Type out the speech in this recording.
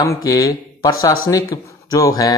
के प्रशासनिक जो हैं।